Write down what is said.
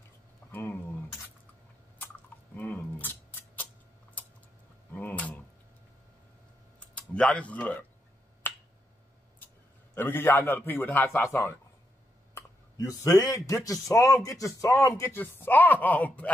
Y'all, this is good. Let me give y'all another piece with the hot sauce on it. You see it? Get you some, get you some, get you some.